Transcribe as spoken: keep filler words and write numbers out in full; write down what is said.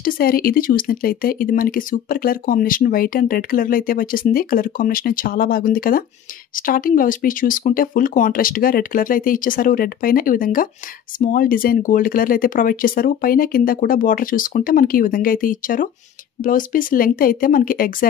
Next sari ఇది చూసినట్లయితే ఇది మనకి super colour combination white and red కలర్లో అయితే వచ్చేసింది. కలర్ కాంబినేషన్ చాలా బాగుంది కదా. Starting blouse piece చూసుకుంటే ఫుల్ కాంట్రాస్ట్గా రెడ్ కలర్లో అయితే ఇచ్చేసారు. రెడ్ పైన ఈ విధంగా small design gold కలర్లో అయితే ప్రొవైడ్ చేశారు. పైన కింద కూడా బార్డర్ చూసుకుంటే మనకి ఈ విధంగా అయితే ఇచ్చారు. Blouse piece length అయితే మనకి ఎగ్జాక్ట్.